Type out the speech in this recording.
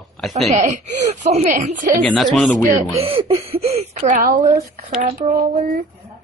I think. Okay. Fomantis. Again, that's one of the weird ones. Growlithe, Crabrawler.